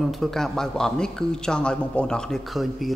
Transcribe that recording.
ខ្ញុំធ្វើការបើកប្រអប់នេះគឺចង់ឲ្យបងប្អូនទាំងអស់គ្នាឃើញពី